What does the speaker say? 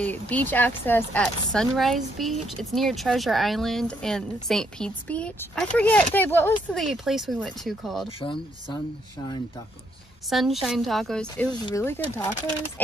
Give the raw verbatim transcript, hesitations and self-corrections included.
Beach access at Sunrise Beach. It's near Treasure Island and Saint Pete's Beach. I forget, babe, what was the place we went to called? Sun, Sunshine Tacos. Sunshine Tacos. It was really good tacos.